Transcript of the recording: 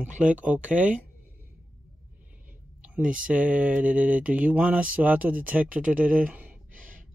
Click OK. Dice, "Do you want us to auto detect?"